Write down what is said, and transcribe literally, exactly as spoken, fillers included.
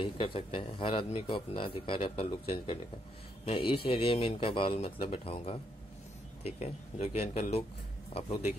ही कर सकते हैं। हर आदमी को अपना अधिकार है अपना लुक चेंज करने का। मैं इस एरिया में इनका बाल मतलब बैठाऊंगा, ठीक है, जो कि इनका लुक आप लोग देखिए।